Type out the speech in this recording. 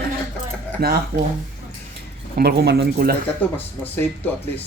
Na ako. Ambal ko manon ko lang. Kay kato mas safe to at least.